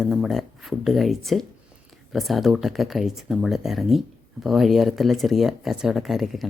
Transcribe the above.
നമ്മുടെ ഫുഡ് കഴിച്ച് പ്രസാദകൂട്ടൊക്കെ കഴിച്ച് നമ്മൾ ഇറങ്ങി. അപ്പോൾ വഴിയോരത്തുള്ള ചെറിയ കച്ചവടക്കാരൊക്കെ.